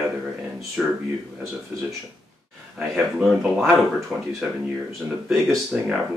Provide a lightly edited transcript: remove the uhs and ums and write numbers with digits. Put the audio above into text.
And serve you as a physician. I have learned a lot over 27 years, and the biggest thing I've